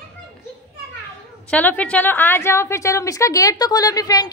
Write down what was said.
चलो फिर, चलो आ जाओ फिर, चलो मिश्का गेट तो खोलो अपनी फ्रेंड।